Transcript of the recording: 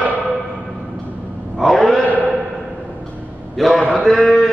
아홉, 열, 한 대.